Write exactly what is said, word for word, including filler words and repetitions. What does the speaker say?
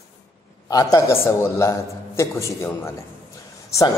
आता कसं बोललात ते खुशी देऊन म्हणाले. सांगा.